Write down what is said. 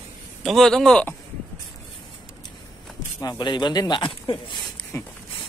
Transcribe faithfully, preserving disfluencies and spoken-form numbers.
Tunggu, tunggu. Nah, boleh dibantuin, Mbak?